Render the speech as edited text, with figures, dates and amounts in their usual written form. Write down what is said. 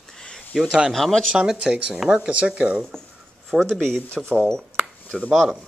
You will time how much time it takes on your mark, get set, go for the bead to fall to the bottom.